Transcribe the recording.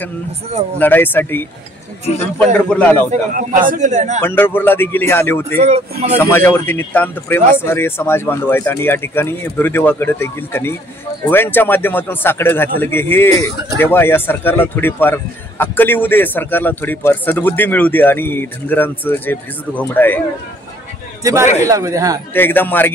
लढाईसाठी तुम्ही पंढरपूरला आला होता. पंढरपूरला देखील हे आले होते. समाजावरती नितांत प्रेम असणारे समाज बांधव आहेत आणि या ठिकाणी बिरुदेवाकडे देखील त्यांनी ओव्यांच्या माध्यमातून साकडं घातलेलं की हे देवा, या सरकारला थोडीफार अक्कल येऊ दे, सरकारला थोडीफार सद्बुद्धी मिळू दे आणि धनगरांचं जे भिजत घोंगडं आहे ते मार्गी लागू दे. हा. ते एकदम मार्गी.